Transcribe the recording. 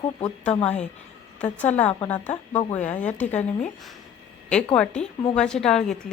खूप उत्तम आहे. तर चला आपण आता बघूया. या ठिकाणी मी एक वाटी मुगाची डाळ घेतली.